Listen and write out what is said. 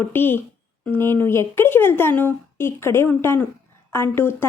పొట్టి, నేను ఎక్కడికి వెళ్తాను, ఇక్కడే ఉంటాను అంటూ.